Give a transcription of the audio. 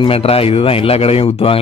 மேட்ரா இதுதான் எல்லா கடையும் ஊற்றுவாங்க.